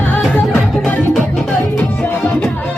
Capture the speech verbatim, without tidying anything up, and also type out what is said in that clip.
माझी बघतोय रिक्षावाला.